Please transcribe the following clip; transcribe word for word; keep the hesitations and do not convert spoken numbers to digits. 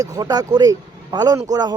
ঘটা করে পালন করা হয়।